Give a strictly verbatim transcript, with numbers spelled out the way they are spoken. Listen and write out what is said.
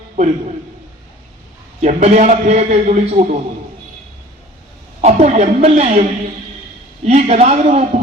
വരുന്നു. M L A ആണ് അദ്ദേഹത്തെ എഴുന്നള്ളിച്ചു കൊണ്ടുവന്നത്. അപ്പോൾ എം എൽ എയും ഈ ഗതാഗത വകുപ്പ്.